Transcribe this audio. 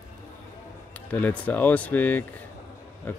Der letzte Ausweg.